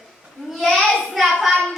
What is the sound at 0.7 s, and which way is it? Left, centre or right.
Child singing, centre.